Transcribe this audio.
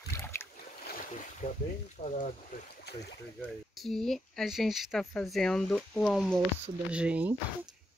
Tem que ficar bem parado para enxergar ele. Aqui a gente está fazendo o almoço da gente.